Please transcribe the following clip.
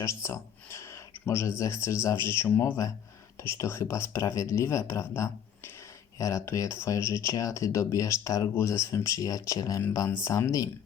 Co? Może zechcesz zawrzeć umowę? Toć to chyba sprawiedliwe, prawda? Ja ratuję twoje życie, a ty dobijasz targu ze swym przyjacielem Bwonsamdim.